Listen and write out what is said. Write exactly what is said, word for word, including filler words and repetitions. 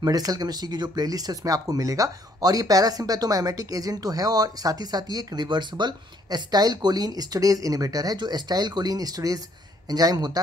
Medicinal chemistry की जो playlist है उसमें आपको मिलेगा। और ये पैरासिम्पैथोमाइमेटिक एजेंट तो है और साथ ही साथ ये एक reversible acetyl choline esterase inhibitor है। जो acetyl choline esterase enzyme होता है।